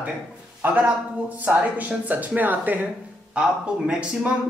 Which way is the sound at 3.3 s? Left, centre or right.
Centre.